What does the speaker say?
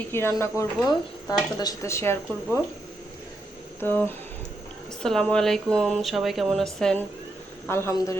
কি রান্না করব তা আপনাদের সাথে শেয়ার করব। তো আসসালামু আলাইকুম, সবাই কেমন আছেন? আলহামদুলিল্লাহ।